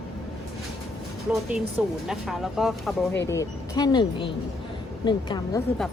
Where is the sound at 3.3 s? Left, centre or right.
Centre.